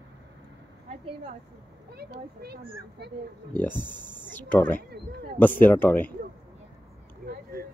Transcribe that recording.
Yes, Torre, Bastira Torre.